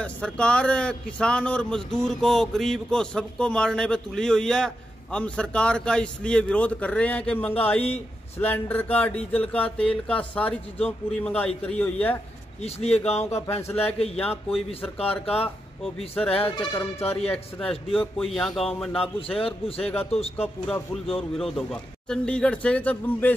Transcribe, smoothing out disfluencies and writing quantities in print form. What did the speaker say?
सरकार किसान और मजदूर को, गरीब को, सबको मारने पे तुली हुई है। हम सरकार का इसलिए विरोध कर रहे हैं कि महंगाई, सिलेंडर का, डीजल का, तेल का, सारी चीज़ों पूरी महंगाई करी हुई है। इसलिए गांव का फैसला है कि यहाँ कोई भी सरकार का ऑफिसर है, चाहे कर्मचारी, एक्शन SDO, कोई यहाँ गांव में ना घुसे, और घुसेगा तो उसका पूरा फुल जोर विरोध होगा। चंडीगढ़ से चाहे बम्बे।